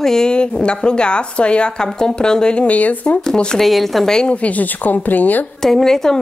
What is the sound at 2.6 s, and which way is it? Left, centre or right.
Speech, left.